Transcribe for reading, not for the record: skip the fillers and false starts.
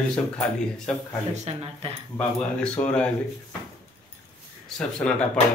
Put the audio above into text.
सब खाली है, सब खाली। सब सन्नाटा। बाबू आगे सो रहा है अभी, सब सन्नाटा पड़ा।